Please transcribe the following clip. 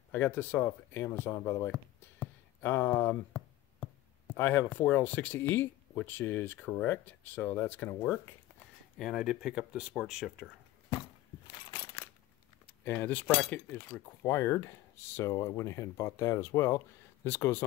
I got this off Amazon, by the way. I have a 4L60E, which is correct, so that's going to work. And I did pick up the sport shifter. And this bracket is required, so I went ahead and bought that as well. This goes